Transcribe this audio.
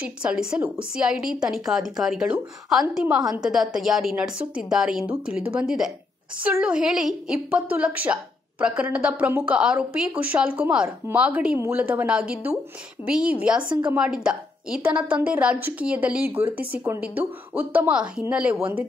Sheet ಸಲ್ಲಿಸಲು CID ತನಿಖಾಧಿಕಾರಿಗಳು ಅಂತಿಮ ಹಂತದ ತಯಾರಿ ನಡೆಸುತ್ತಿದ್ದಾರೆ ಎಂದು ತಿಳಿದುಬಂದಿದೆ. ಸುಳ್ಳು ಹೇಳಿ 20 ಲಕ್ಷ ಪ್ರಕರಣದ ಪ್ರಮುಖ ಆರೋಪಿ ಕುಶಾಲ್ ಕುಮಾರ್ ಮಾಗಡಿ ಮೂಲದವನಾಗಿದ್ದು ಬಿಇ ವ್ಯಾಸಂಗ ಮಾಡಿದ್ದ. ಈತನ ತಂದೆ ರಾಜಕೀಯದಲ್ಲಿ ಗುರುತಿಸಿಕೊಂಡಿದ್ದು ಉತ್ತಮ ಹಿನ್ನೆಲೆ ಹೊಂದಿದ್ದ.